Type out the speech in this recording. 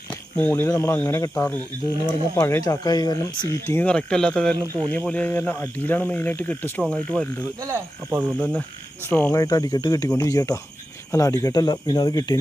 മുകളിൽ നമ്മൾ അങ്ങനെ കെട്ടാറുള്ളൂ. ഇത് എന്ന് പറഞ്ഞാൽ പഴയ ചാക്കായ കാരണം സീറ്റിങ് കറക്റ്റ് അല്ലാത്ത കാരണം തോന്നിയ പോലെ ആയ കാരണം അടിയിലാണ് മെയിനായിട്ട് കെട്ട് സ്ട്രോങ് ആയിട്ട് വരേണ്ടത്. അപ്പോൾ അതുകൊണ്ട് തന്നെ സ്ട്രോങ് ആയിട്ട് അടിക്കെട്ട് കെട്ടിക്കൊണ്ടിരിക്കുക കേട്ടോ. അല്ല, അടിക്കെട്ടല്ല, പിന്നെ അത് കെട്ടിയതിന്.